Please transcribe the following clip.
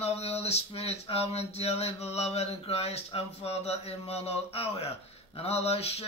Of the Holy Spirit. Amen. Dearly beloved in Christ, I'm Father Emmanuel Awia, and I share.